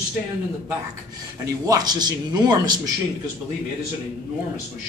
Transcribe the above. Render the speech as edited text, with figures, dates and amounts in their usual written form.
Stand in the back and you watch this enormous machine, because believe me, it is an enormous machine.